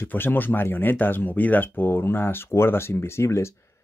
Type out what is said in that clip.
Si fuésemos marionetas movidas por unas cuerdas invisibles.